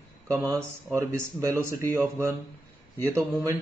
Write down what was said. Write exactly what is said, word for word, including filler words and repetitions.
का मास और velocity of gun, ये तो मोमेंट।